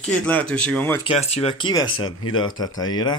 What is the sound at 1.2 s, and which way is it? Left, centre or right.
Speech, centre.